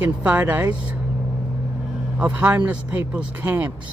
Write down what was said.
Photos of homeless people's camps.